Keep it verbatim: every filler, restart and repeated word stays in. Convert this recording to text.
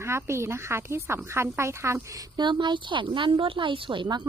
ห้า ปีนะคะ ที่สำคัญไปทางเนื้อไม้แข็งแน่นลวดลายสวยมาก